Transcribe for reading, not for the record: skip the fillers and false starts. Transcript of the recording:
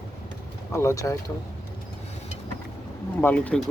আল্লাহ চায় তো। ভালো থেকো।